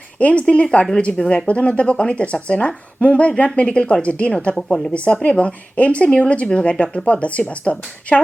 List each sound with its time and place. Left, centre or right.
0.2 s a woman's voice: left